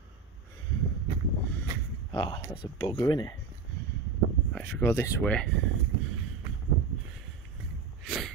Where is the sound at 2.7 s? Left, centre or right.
Centre.